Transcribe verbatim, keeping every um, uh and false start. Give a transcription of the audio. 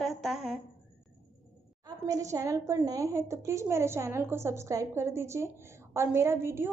रहता है। आप मेरे चैनल पर नए हैं तो प्लीज़ मेरे चैनल को सब्सक्राइब कर दीजिए और मेरा वीडियो।